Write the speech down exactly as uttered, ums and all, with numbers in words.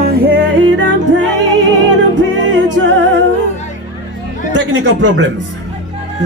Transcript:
Ahead and paint a picture. Technical problems.